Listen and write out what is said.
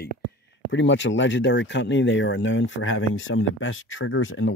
Pretty much a legendary company. They are known for having some of the best triggers in the